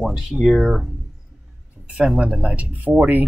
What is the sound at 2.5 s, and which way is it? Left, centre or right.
Speech, right.